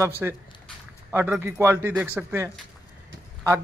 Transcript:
से अडर की क्वालिटी देख सकते हैं।